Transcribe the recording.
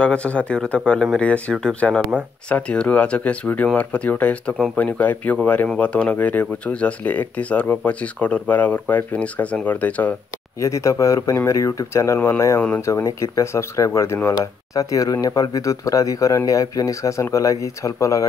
स्वागत छ साथीहरू तपाईहरुलाई मेरो यस युट्युब च्यानलमा। साथीहरू, आजको यस भिडियो मार्फत एउटा यस्तो कम्पनीको आइपिओ को बारेमा बताउन गइरहेको छु जसले 31 अर्ब 25 करोड बराबरको आइपिओ निष्कासन गर्दैछ। यदि तपाईहरु पनि मेरो युट्युब च्यानलमा नयाँ हुनुहुन्छ भने कृपया सब्स्क्राइब गरिदिनु होला। साथीहरू, नेपाल विद्युत प्राधिकरणले आइपिओ निष्कासनको लागि छलफल अगाडि।